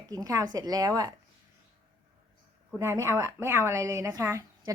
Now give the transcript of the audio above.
กินข้าวเสร็จแล้วอะ คุณนายไม่เอาอะไรเลยนะคะจะ